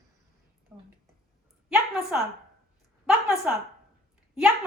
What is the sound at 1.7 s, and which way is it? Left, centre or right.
A woman's voice, centre.